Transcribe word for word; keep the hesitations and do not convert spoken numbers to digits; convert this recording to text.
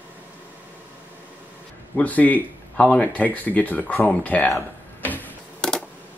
We'll see how long it takes to get to the Chrome tab.